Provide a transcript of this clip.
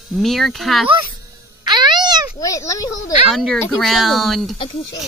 Meerkats. What? Wait, let me hold it. Underground. I can show.